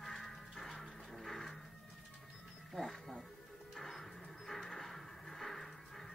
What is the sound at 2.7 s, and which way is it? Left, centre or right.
Music, centre.